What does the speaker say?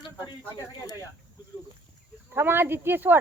थांबा आधी ते सोड.